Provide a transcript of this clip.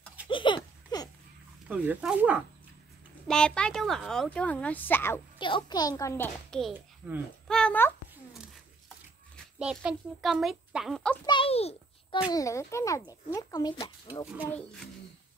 Thôi vậy xấu quá. Đẹp á chú bộ, chú Hằng nói xạo, chú Út khen con đẹp kìa. Ừ. Phải không Út? Đẹp con mới tặng Út đây. Con lựa cái nào đẹp nhất con mới tặng Út đây.